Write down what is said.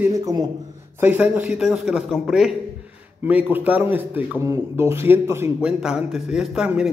Tiene como 6 años, 7 años que las compré. Me costaron como 250 antes. Esta, miren.